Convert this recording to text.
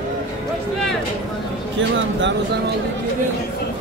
Kelam darvozani oldiga kelgan.